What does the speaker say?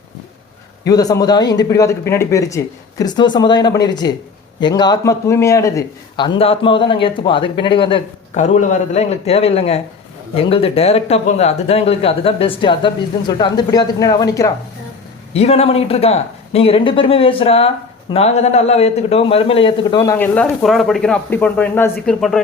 யூத சமுதாயம் இந்த பிடிவாதத்துக்கு பின்னாடி போயிருச்சு. கிறிஸ்துவ சமுதாயம் என்ன பண்ணிருச்சு? எங்கள் ஆத்மா தூய்மையானது, அந்த ஆத்மாவை தான் நாங்கள் ஏற்றுப்போம். அதுக்கு பின்னாடி வந்த கருவில் வர்றதுல எங்களுக்கு தேவையில்லைங்க, எங்களுது டைரெக்டாக போகிறது அதுதான் எங்களுக்கு, அதுதான் பெஸ்ட்டு, அதுதான் இதுன்னு சொல்லிட்டு அந்த பிடிவாதத்துக்கு பின்னாடி அவன் நிற்கிறான். இவன் என்ன பண்ணிக்கிட்டு இருக்கான்? நீங்கள் ரெண்டு பேருமே வேசுறா, நாங்கள் தான் நல்லா ஏற்றுக்கிட்டோம், மறுமையில ஏற்றுக்கிட்டோம், நாங்கள் எல்லாரும் குரானை படிக்கிறோம், அப்படி பண்ணுறோம், என்ன சிக்கர் பண்ணுறோம்.